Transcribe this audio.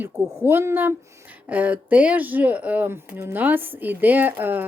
Кухонна теж у нас іде.